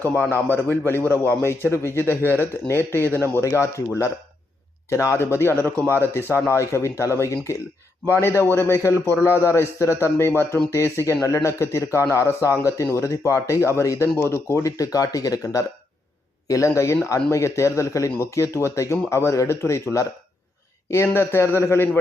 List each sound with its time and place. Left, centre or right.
0.3 s speech: left